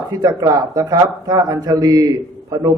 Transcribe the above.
ที่จะกราบนะครับ ท่าอัญชลีพนม